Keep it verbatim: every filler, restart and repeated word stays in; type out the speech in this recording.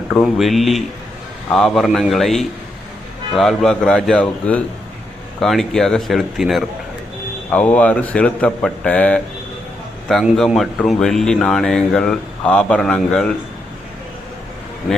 மற்றும் வெள்ளி ஆபரணங்களை லால்பாக் ராஜாவுக்கு காணிக்கையாக செலுத்தினர். அவ்வாறு செலுத்தப்பட்ட தங்கம் மற்றும் வெள்ளி நாணயங்கள், ஆபரணங்கள்.